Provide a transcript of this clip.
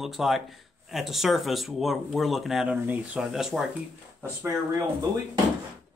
Looks like at the surface what we're looking at underneath. So that's where I keep a spare reel and buoy.